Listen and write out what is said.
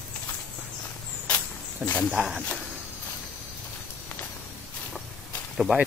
Tandaan. Ito ba?